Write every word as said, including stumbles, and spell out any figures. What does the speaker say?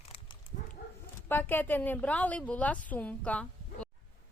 Пакети не брали, була сумка.